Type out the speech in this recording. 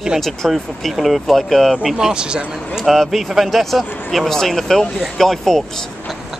Documented proof of people who have like been. What mask is that meant to be? V for Vendetta. You ever seen the film? Yeah. Guy Fawkes.